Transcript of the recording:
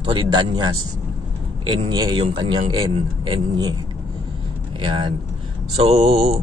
Actually, Danyas. Enye yung kanyang N. Enye. Ayan. So,